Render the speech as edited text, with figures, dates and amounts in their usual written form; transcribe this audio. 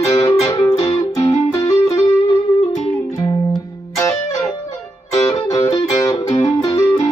(no speech)